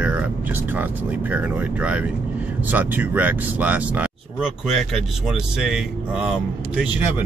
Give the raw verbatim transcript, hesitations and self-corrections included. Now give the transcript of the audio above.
I'm just constantly paranoid driving. Saw two wrecks last night. So real quick, I just want to say um, they should have a